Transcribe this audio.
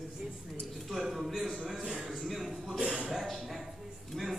To je problem slovenstva, ker zmeraj hočemo več, ne? Zmeraj.